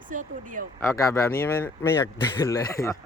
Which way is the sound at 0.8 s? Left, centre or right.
Centre.